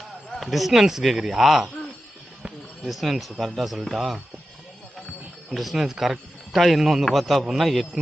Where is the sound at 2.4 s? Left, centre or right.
Centre.